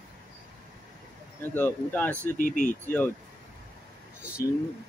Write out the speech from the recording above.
那个吴大师比比只有行。